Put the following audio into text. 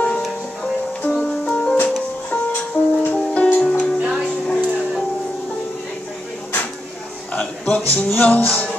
Hij pakt zijn jas.